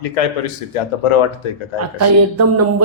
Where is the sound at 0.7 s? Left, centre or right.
Left.